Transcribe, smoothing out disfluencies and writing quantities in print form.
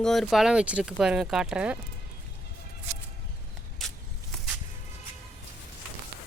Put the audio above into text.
இங்கே ஒரு பழம் வச்சுருக்கு பாருங்கள், காட்டுறேன்.